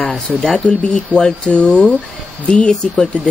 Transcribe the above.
So that will be equal to D is equal to the